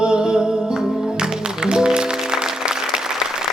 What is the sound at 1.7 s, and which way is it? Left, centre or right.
Music, centre.